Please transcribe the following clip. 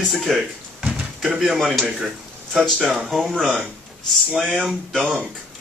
Piece of cake. Gonna be a moneymaker. Touchdown, home run, slam dunk.